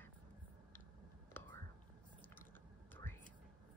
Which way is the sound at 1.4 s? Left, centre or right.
Centre.